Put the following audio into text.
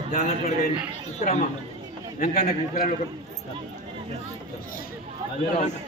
జాగ్రత్త తీసుకురామా వెంకన్నకి తీసుకురా ఒకటి.